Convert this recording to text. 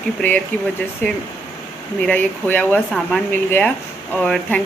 की प्रेयर की वजह से मेरा ये खोया हुआ सामान मिल गया और thank.